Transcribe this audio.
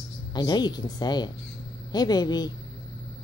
I know you can say it. Hey, baby.